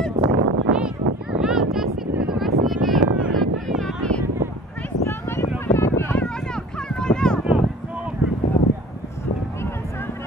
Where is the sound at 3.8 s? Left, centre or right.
Centre.